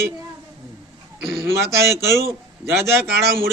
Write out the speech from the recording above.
માતાએ કહ્યું, જા જા કાળા મૂળે.